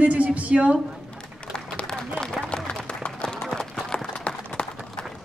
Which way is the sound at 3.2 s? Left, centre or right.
Centre.